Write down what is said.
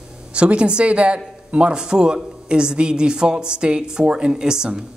So we can say that marfu' is the default state for an ism.